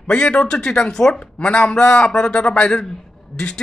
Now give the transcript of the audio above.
ভাইয়া এটা হচ্ছে চিটাগং ফোর্ট, মানে আপনারা যারা বাইরের ডিস্ট্রিক্ট।